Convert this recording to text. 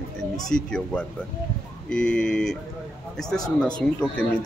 En mi sitio web. Y este es un asunto que me